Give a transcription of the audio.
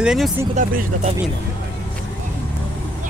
Millennium 5 da Brígida tá vindo.